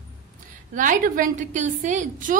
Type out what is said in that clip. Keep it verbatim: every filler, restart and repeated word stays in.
Right ventricle से जो।